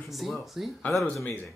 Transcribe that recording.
See? I thought it was amazing.